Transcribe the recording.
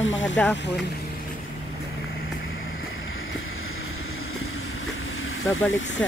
Mga dahon. Babalik sa